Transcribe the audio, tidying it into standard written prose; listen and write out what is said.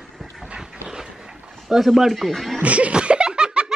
Pasa Marco.